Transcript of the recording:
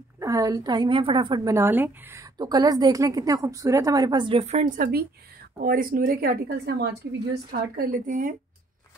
Time है, फटाफट बना लें। तो कलर्स देख लें कितने खूबसूरत हमारे पास डिफरेंट सभी। और इस नूरे के आर्टिकल से हम आज की वीडियो स्टार्ट कर लेते हैं।